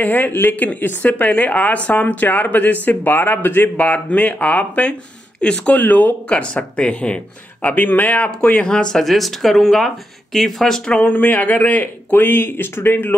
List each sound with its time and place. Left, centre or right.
0.0 s speech: left
6.3 s speech: left
7.6 s speech: left
8.3 s speech: left
9.0 s speech: centre
10.9 s speech: left